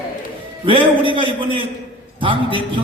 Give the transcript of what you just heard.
왜 우리가 이번에 당 대표